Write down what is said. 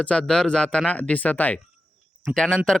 दर जाताना दिसत आहे. त्यानंतर.